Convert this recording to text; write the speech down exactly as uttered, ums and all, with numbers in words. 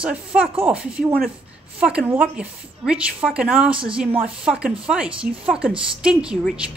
So fuck off if you want to fucking wipe your f- rich fucking asses in my fucking face. You fucking stink, you rich.